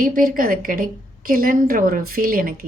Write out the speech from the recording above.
பேருக்கு அது கிடைக்கலன்ற ஒரு ஃபீல் எனக்கு.